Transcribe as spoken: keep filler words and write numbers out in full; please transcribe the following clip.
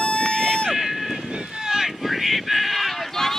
Even! Fight for even!